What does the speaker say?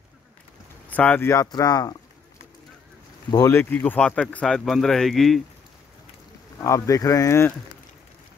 शायद यात्रा भोले की गुफा तक शायद बंद रहेगी। आप देख रहे हैं।